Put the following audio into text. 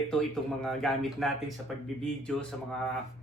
Itong mga gamit natin sa pagbibideo, sa mga